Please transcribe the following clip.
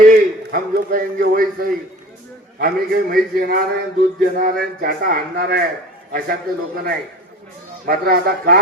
हम जो कहेंगे वही सही. आम्ही काही म्हैस येणार आहे, दूध देणार आहे, चाटा आणणार आहे, अशातले लोक नाही. मात्र आता का?